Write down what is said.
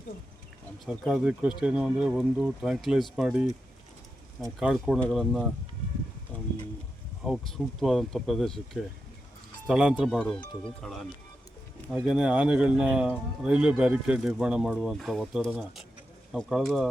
ನಮ್ಮ ಸರ್ಕಾರದ ರಿಕ್ವೆಸ್ಟ್ ಏನು ಅಂದರೆ, ಒಂದು ಟ್ರ್ಯಾಂಕ್ಲೈಸ್ ಮಾಡಿ ಕಾಡು ಕೋಣಗಳನ್ನು ಅವಕ್ಕೆ ಸೂಕ್ತವಾದಂಥ ಪ್ರದೇಶಕ್ಕೆ ಸ್ಥಳಾಂತರ ಮಾಡುವಂಥದ್ದು. ಹಾಗೆಯೇ ಆನೆಗಳನ್ನ ರೈಲ್ವೆ ಬ್ಯಾರಿಕೇಡ್ ನಿರ್ಮಾಣ ಮಾಡುವಂಥ ಒತ್ತಡನ ನಾವು ಕಳೆದ.